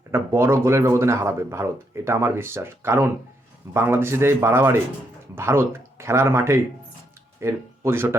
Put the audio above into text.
একটা বড় গোলের ব্যবধানে হারাবে ভারত, এটা আমার বিশ্বাস। কারণ বাংলাদেশিদের এই বাড়াবাড়ি ভারত খেলার মাঠেই এর প্রতিশোধটা।